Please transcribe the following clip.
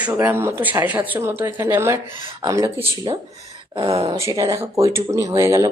গ্রাম মতো, 750 মতো এখানে আমার আমলকি ছিল। সেটা দেখো কইটুকুনি হয়ে গেল।